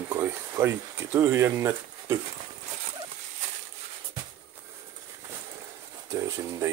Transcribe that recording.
Kaikki tyhjennetty. Ettei sinne.